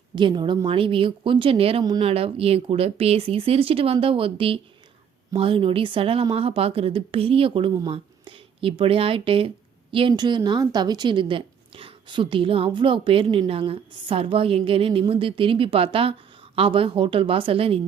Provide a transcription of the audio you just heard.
என்னோட மனைவியை கொஞ்ச நேரம் முன்னாட என் கூட பேசி சிரிச்சிட்டு வந்த ஒத்தி மறுநொடி சடலமாக பார்க்கறது பெரிய கொடுமைமா. இப்படி ஆயிட்டே என்று நான் தவிச்சிருந்தேன். சுற்றிலும் அவ்வளோ பேர் நின்னாங்க. சர்வா எங்கேன்னு நிமிந்து திரும்பி பார்த்தா அவன் ஹோட்டல் வாசல்ல நின்று.